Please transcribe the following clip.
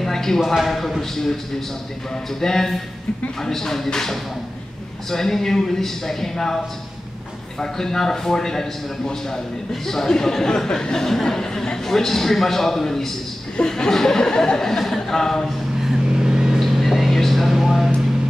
Nike will hire Clipper Studio to do something, but until then, I'm just going to do this for fun. So any new releases that came out, if I could not afford it, I just made a post out of it. So I felt better. Which is pretty much all the releases. And then here's another one.